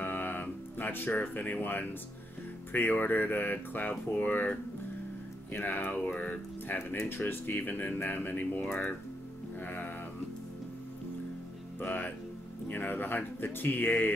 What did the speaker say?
Not sure if anyone's pre-ordered a Cloupor, you know, or have an interest even in them anymore. But you know, the TA